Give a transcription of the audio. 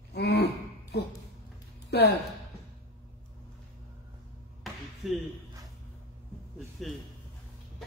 Go. Back. Ici. Ici.